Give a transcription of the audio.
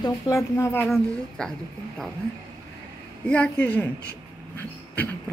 Então, planto na varanda de trás do quintal, né? E aqui, gente,